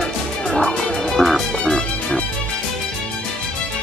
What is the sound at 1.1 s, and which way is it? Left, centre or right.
Music, centre.